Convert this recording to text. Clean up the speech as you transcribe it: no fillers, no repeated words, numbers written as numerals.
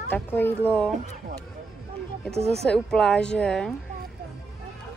Takhle jídlo. Je to zase u pláže.